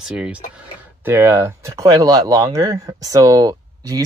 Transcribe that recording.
Series. They're quite a lot longer, so you